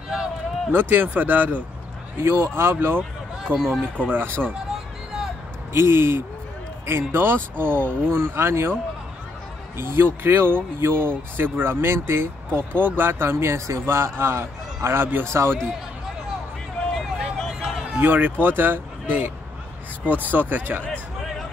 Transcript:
No te enfadado, yo hablo como mi corazón. Y en 2 o un año, yo creo, yo seguramente, Paul Pogba también se va a Arabia Saudí. Yo reporter de Sports Soccer Chat.